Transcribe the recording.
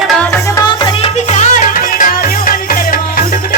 મનમાં કરે વિચાર, તેડાવ્યો અનુચરમાં.